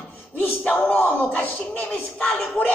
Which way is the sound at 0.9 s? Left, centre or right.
Left.